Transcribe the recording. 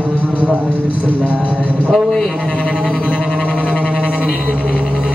Liar's a liar. Oh wait.